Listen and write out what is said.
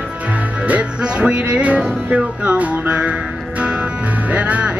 It's the sweetest joke on earth that I